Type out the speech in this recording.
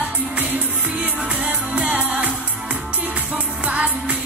Feel the love. Keep on fighting.